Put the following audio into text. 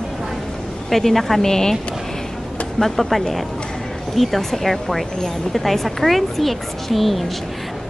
Pwede na kami magpapalit dito sa airport. Ayan, dito tayo sa currency exchange.